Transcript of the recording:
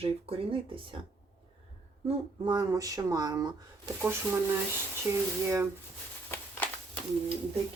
І вкорінитися. Ну, маємо, що маємо. Також у мене ще є декілька.